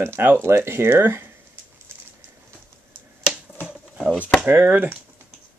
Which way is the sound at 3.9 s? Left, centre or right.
Centre.